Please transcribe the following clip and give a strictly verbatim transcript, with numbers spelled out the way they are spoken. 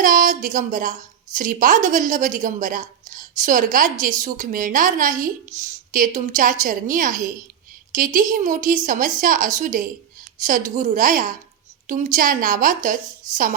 दिगंबरा, श्रीपादवल्लभ दिगंबरा. स्वर्गात जे सुख मिळणार नाही ते तुमच्या चरणी आहे. कितीही मोठी समस्या असू दे सद्गुरुराया, तुमच्या नावातच समा.